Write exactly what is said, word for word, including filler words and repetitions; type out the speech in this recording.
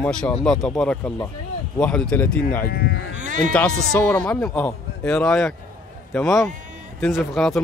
ما شاء الله تبارك الله، واحد وثلاثين نعية. انت عايز تصور يا معلم؟ اهو، إيه رأيك؟ تمام؟ تنزل في قناة.